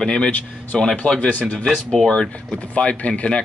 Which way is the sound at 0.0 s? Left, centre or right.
Left.